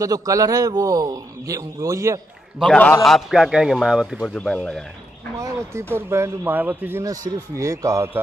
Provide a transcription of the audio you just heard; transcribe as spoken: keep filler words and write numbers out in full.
जो कलर है वो ये वही है। क्या आ, आप क्या कहेंगे मायावती पर जो बैन लगा है? मायावती पर बैन, मायावती जी ने सिर्फ ये कहा था।